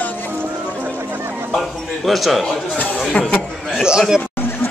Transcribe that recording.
What's that?